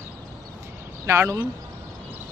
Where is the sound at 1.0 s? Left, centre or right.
Right.